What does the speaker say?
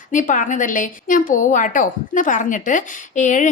നീ പറഞ്ഞതല്ലേ, ഞാൻ പോവാട്ടോ എന്ന് പറഞ്ഞിട്ട് 7.